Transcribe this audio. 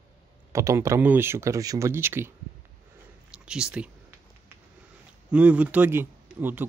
Потом промыл еще, короче, водичкой чистой. Ну и в итоге вот.